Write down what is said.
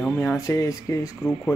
हम यहाँ से इसके स्क्रू खोल।